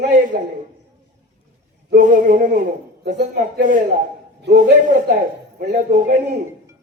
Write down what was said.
एक झाले दोघं मिळून मिळून. तसंच मागच्या वेळेला दोघंही पडतायत म्हणल्या दोघांनी.